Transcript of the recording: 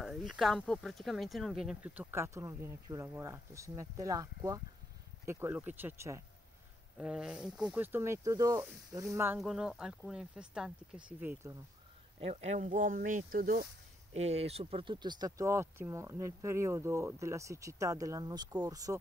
Il campo praticamente non viene più toccato, non viene più lavorato, si mette l'acqua e quello che c'è c'è. Con questo metodo rimangono alcune infestanti che si vedono. È un buon metodo e soprattutto è stato ottimo nel periodo della siccità dell'anno scorso.